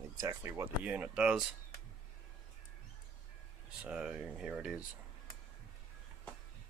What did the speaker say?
Exactly what the unit does. So here it is.